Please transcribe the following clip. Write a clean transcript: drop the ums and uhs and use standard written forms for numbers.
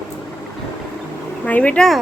মাই বেটা।